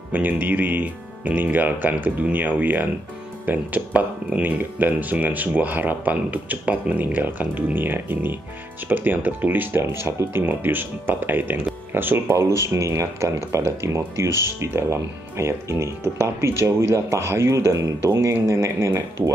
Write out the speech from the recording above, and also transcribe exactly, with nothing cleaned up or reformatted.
Menyendiri, meninggalkan keduniawian, dan cepat meninggal, dan dengan sebuah harapan untuk cepat meninggalkan dunia ini, seperti yang tertulis dalam satu Timotius empat ayat yang kedua. Rasul Paulus mengingatkan kepada Timotius di dalam ayat ini, tetapi jauhilah tahayul dan dongeng nenek-nenek tua.